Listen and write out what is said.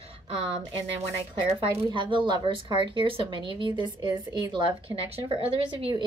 And then when I clarified, we have the Lovers card here. So many of you, this is a love connection. For others of you,